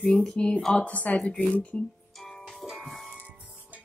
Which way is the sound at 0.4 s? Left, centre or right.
Centre.